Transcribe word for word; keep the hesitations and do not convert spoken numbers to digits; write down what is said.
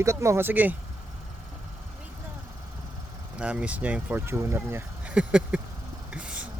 Ikot mo, sige. Wait lang. Na-miss niya yung Fortuner niya.